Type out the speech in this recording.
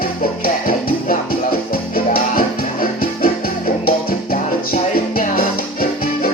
ก็แค่อายุมากประสบการณ์ ผมมองที่การใช้งาน